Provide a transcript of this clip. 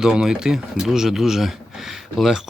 Давно йти, дуже-дуже легко.